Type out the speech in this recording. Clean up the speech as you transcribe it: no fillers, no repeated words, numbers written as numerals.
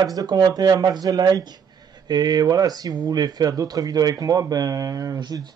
Max de commentaires, max de likes. Et voilà, si vous voulez faire d'autres vidéos avec moi, ben,